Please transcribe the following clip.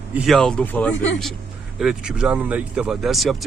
İhya oldum falan demişim. Evet, Kübra Hanım'la ilk defa ders yapacağız.